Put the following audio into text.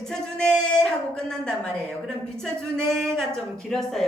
비춰주네 하고 끝난단 말이에요. 그럼 비춰주네가 좀 길었어요.